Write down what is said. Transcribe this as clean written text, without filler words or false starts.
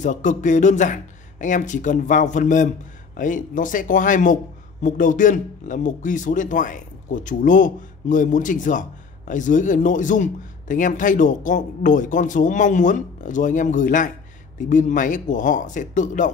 Sửa cực kỳ đơn giản, anh em chỉ cần vào phần mềm ấy, nó sẽ có hai mục. Mục đầu tiên là mục ghi số điện thoại của chủ lô, người muốn chỉnh sửa. Đấy, dưới cái nội dung thì anh em thay đổi con số mong muốn rồi anh em gửi lại thì bên máy của họ sẽ tự động.